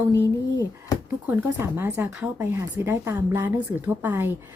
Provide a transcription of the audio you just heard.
รงนี้นี่ทุกคนก็สามารถจะเข้าไปหาซื้อได้ตามร้านหนังสือทั่วไป